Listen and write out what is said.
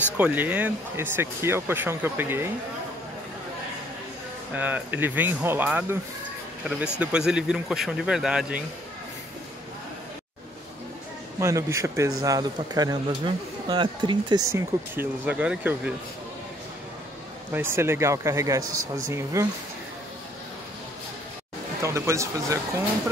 Escolher, esse aqui é o colchão que eu peguei. Ele vem enrolado. Quero ver se depois ele vira um colchão de verdade, hein? Mano, o bicho é pesado pra caramba, viu? Ah, 35 quilos, agora que eu vi. Vai ser legal carregar isso sozinho, viu? Então, depois de fazer a compra,